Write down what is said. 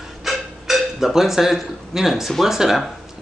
Pueden saber, miren, se puede hacer, ¿eh?